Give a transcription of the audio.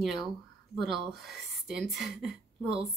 You know, little stint, little